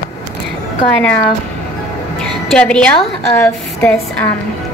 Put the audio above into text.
Gonna do a video of this.